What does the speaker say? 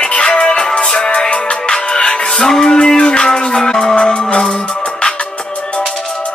Can't.